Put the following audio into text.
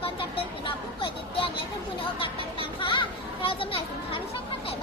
กรณ์จำเป็นสำหรับผู้ป่วยติดเตียงและทำบุญในโอกาสต่างๆค่ะ เราจำหน่ายสินค้าในช่องทางไหน